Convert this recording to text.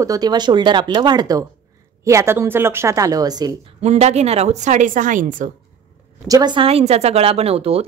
होतो तेव्हा शोल्डर आपलं वाढतं, हे आता तुमचं लक्षात आलं असेल. मुंडा घेणार आहोत 6.5 इंच. जेव्हा 6 इंचाचा गळा बनवतो.